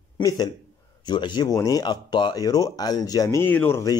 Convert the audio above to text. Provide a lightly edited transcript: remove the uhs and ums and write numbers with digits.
مثل: يعجبني الطائر الجميل.